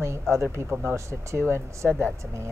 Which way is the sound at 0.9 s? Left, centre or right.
Right.